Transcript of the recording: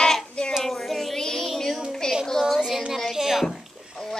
There were three new pickles in the jar.